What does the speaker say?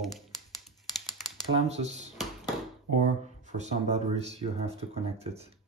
Clamses, or for some batteries you have to connect it